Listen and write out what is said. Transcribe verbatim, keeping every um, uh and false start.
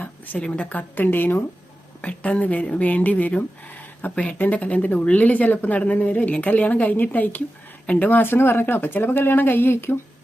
സലീമിന്റെ കത്തുണ്ടേനു, പെട്ടെന്ന് വേണ്ടി വരും. അപ്പോൾ ഏട്ടന്റെ കല്യാണത്തിന്റെ ഉള്ളിൽ ചിലപ്പോൾ നടന്നെന്ന് വരും, ഇല്ലെങ്കിൽ കല്യാണം കഴിഞ്ഞിട്ടായിരിക്കും. രണ്ട് മാസം എന്ന് പറഞ്ഞേക്കണം. അപ്പോൾ ചിലപ്പോൾ കല്യാണം കഴിയായിരിക്കും.